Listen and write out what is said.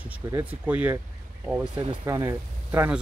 Reci, koji je sa jedne strane trajno